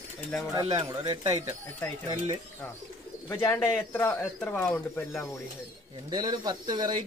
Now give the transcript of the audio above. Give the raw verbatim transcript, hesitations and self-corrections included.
എല്ലാം കൂടെ എല്ലാം കൂടെ ഒരു എട്ട് ഐറ്റം. എട്ട് ഐറ്റം. നെല്ല്. ആ, ഇപ്പൊ ചേട്ടൻ എത്ര എത്ര ഭാവമുണ്ട് ഇപ്പൊ എല്ലാം കൂടി? എന്റെ ഒരു പത്ത് വെറൈറ്റി.